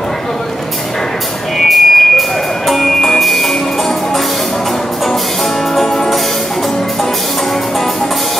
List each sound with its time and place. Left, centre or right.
1.6 s music: centre
5.8 s music: centre